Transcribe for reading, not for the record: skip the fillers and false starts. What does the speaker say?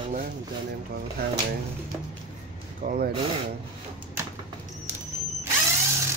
Đó, mình cho anh em coi con than này. Con này đúng rồi.